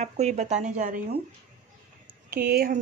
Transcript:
आपको ये बताने जा रही हूँ कि हम।